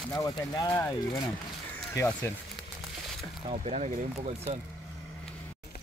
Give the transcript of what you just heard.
El agua está helada y bueno, ¿qué va a hacer? Estamos esperando que le dé un poco el sol.